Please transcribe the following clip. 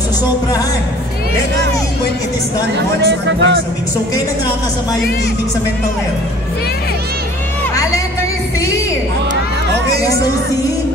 Sosobrahan. Letter D, when it is done once or twice a week. So, kailan nakakasama yung gaming sa mental health? Ah, letter C. Okay, so C.